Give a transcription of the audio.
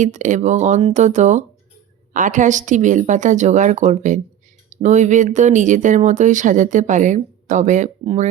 এবং অন্তত 28টি বেলপাতা জোগাড় করবেন। নৈবেদ্য নিজেদের মতোই সাজাতে পারেন, তবে মনে।